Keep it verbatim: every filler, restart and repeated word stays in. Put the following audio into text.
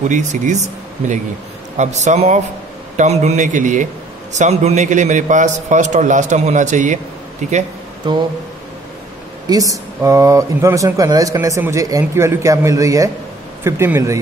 पूरी सीरीज मिलेगी। अब sum of term ढूंढने के लिए, सम ढूंढने के लिए मेरे पास फर्स्ट और लास्ट टर्म होना चाहिए, ठीक है। तो इस इंफॉर्मेशन को एनालाइज करने से मुझे एन की वैल्यू क्या मिल रही है, फिफ्टीन मिल रही है।